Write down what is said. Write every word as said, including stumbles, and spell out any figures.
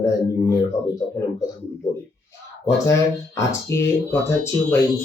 New year হবে, তখন আমি কথাগুলো বলি। কথা আজকে কথার চেয়েও বা।